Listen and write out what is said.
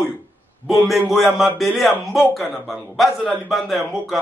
Bomengo ya mabele ya mboka na bango, bazala libanda ya mboka.